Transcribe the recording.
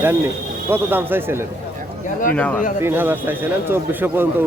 দেননি। কত দাম চাইছিলেন? 3000 চাইছিলেন, 2400 পর্যন্ত।